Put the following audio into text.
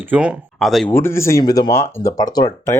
அதை உறுதி செய்யும் விதமாக இந்த படத்தோட.